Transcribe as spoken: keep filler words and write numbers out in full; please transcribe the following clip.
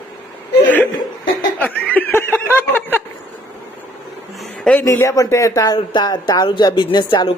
એ નીલિયા, પણ તે તારું તારું જે બિઝનેસ ચાલુ.